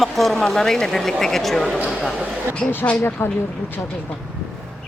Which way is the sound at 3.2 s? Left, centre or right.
Left.